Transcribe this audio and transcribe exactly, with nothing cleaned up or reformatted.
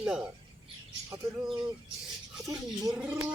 അതൊരു അതൊരു.